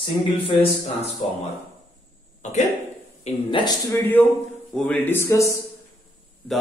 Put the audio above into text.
Single phase transformer. Okay, in next video we will discuss the